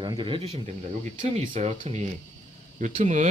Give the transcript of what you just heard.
연결을 해주시면 됩니다. 여기 틈이 있어요. 틈이. 이 틈을.